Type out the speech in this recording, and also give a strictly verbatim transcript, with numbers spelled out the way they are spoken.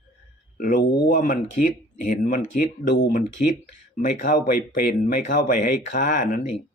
รู้ว่ามันคิด เห็นมันคิด ดูมันคิด ไม่เข้าไปเป็น ไม่เข้าไปให้ค่านั่นเอง